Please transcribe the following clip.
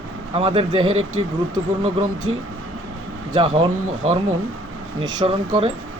আমাদের দেহের একটি গুরুত্বপূর্ণ গ্রন্থি যা হরমোন নিঃসরণ করে।